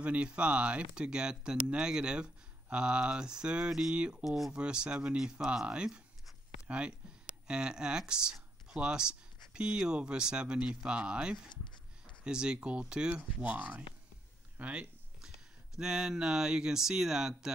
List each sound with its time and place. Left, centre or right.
0.0 s speech: centre
7.4 s speech: centre
11.5 s a sound: left
12.3 s speech: centre
15.2 s speech: centre